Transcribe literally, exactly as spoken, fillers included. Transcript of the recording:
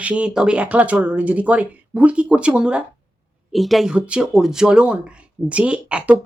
তবে একলা চল যদি করে, ভুল কি করছে বন্ধুরা? এইটাই হচ্ছে ওর জ্বলন, যে এত।